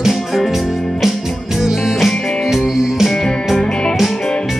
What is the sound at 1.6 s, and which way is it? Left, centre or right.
Music, centre.